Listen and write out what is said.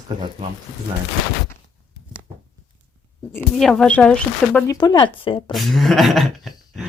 Сказати вам, що ти знаєш? Я вважаю, що це маніпуляція просто.